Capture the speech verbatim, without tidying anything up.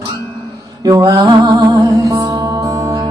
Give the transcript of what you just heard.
Your eyes.